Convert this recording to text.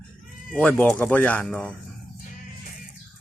โอ้ย บอกก็บ่ย้านดอก